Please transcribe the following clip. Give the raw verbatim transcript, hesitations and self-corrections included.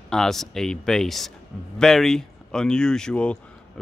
as a base. Very unusual.